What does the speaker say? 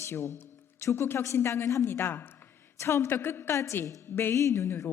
조국혁신당은 합니다. 처음부터 끝까지 매의 눈으로.